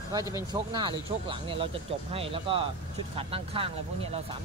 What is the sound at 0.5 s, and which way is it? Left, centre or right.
Speech, centre.